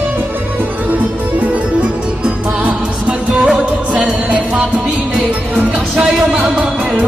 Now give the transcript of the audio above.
M-am zbătut să le fac bine, că așa eu m-am pe.